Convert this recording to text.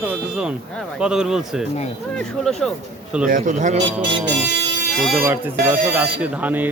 একজন কত করে বলছে? 1600। 1600। বলতে পারতেছি দর্শক, আজকে ধানের।